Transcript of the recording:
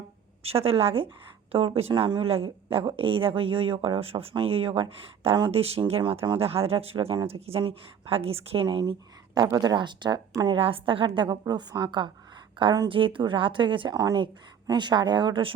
সাথে লাগে, তো ওর পেছনে আমিও লাগি। দেখো এই দেখো ইয়ো ইয়ো করে, ও সবসময় ইয়ো ইয়ো করে। তার মধ্যে সিংহের মাথার মধ্যে হাত রাখছিলো কেন তো কি জানি, ভাগ্যিস খেয়ে নেয়নি। তারপর তো রাস্তাঘাট দেখো পুরো ফাঁকা, কারণ যেহেতু রাত হয়ে গেছে অনেক, মানে 11:30টার।